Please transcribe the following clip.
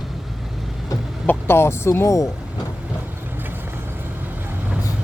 บักต่อซูโม่